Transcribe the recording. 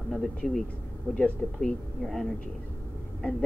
Another 2 weeks will just deplete your energies. And